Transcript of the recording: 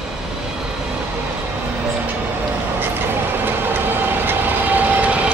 (no speech)